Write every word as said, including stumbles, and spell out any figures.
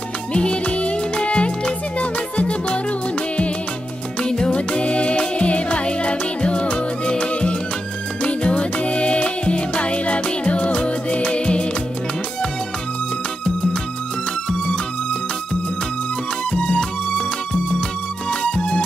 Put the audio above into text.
මිහිරි නෑ කිසි දවසක බොරුනේ. විනෝදේ බයිලා විනෝදේ, විනෝදේ බයිලා විනෝදේ.